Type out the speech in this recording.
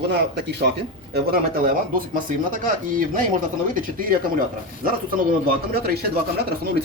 Вона в такій шафі, вона металева, досить масивна така, і в неї можна встановити 4 акумулятора. Зараз тут встановлено 2 акумулятори, і ще 2 акумулятори встановлюються.